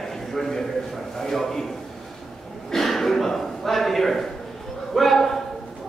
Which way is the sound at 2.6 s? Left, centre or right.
Centre.